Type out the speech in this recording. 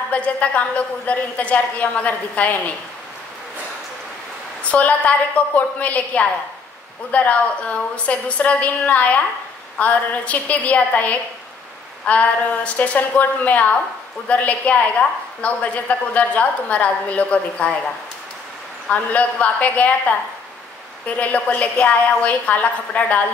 बजे तक हम लोग उधर इंतजार किया मगर दिखाए नहीं। 16 तारीख को कोर्ट में लेके आया, उधर आओ, उसे दूसरा दिन आया और चिट्ठी दिया था एक, और स्टेशन कोर्ट में आओ, उधर लेके आएगा, 9 बजे तक उधर जाओ, तुम्हारा आदमी लोग को दिखाएगा। हम लोग वहाँ पे गया था, फिर ये लोग को लेके आया, वही काला कपड़ा डाल।